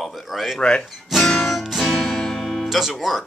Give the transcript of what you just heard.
Of it, right? Right. Doesn't work.